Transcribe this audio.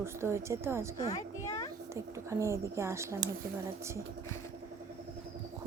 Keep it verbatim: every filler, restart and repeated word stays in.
সুস্থ হয়েছে তো আজকে, তো একটুখানি এদিকে আসলাম, হেঁটে বেড়াচ্ছি।